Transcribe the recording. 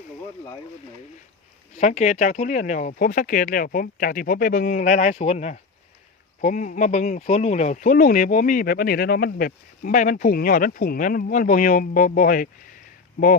ก็บ่หลายปานใด สังเกตจากทุเรียนแล้ว ผมสังเกตแล้ว ผมจากที่ผมไปเบิ่งหลายๆสวนนะ ผมมาเบิ่งสวนลุงแล้ว สวนลุงนี่บ่มีแบบอันนี้เลยเนาะ มันแบบใบมันพุ่ง ยอดมันพุ่ง มันบ่เหี่ยว บ่